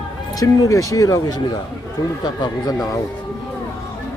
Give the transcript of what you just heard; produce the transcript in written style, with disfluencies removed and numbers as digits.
침묵의 시위를 하고 계십니다. 종북 좌파 공산당 아웃.